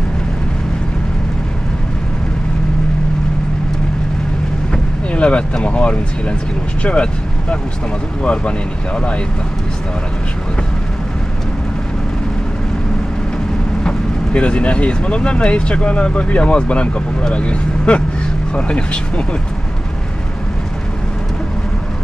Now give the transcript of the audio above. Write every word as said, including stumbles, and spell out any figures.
Én levettem a harminckilenc kilós csövet, behúztam az udvarba, nénike aláírta, tiszta aranyos volt. Kérdezi, nehéz? Mondom, nem nehéz, csak a hülye maszkban nem kapok levegőt. Aranyos volt.